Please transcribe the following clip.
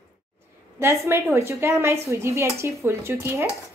10 minute हो चुका है, हमारी सूजी भी अच्छी फूल चुकी है।